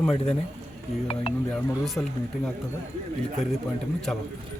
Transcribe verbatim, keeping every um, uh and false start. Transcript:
ಮಾಡಿದ್ದೇನೆ. ಈಗ ಇನ್ನೊಂದು ಎರಡು ಮೂರು ದಿವಸದಲ್ಲಿ ಮೀಟಿಂಗ್ ಆಗ್ತದೆ. ಇಲ್ಲಿ ಖರೀದಿ ಪಾಯಿಂಟನ್ನು ಚಾಲು ಆಗ್ತದೆ.